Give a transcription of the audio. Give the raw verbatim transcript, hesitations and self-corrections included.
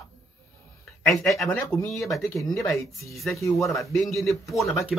Abandaki komiyeba te ke nde bautilisaki ye wana, babengi nde mpona bake.